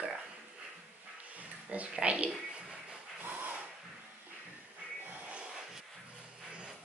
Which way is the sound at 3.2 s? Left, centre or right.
Right.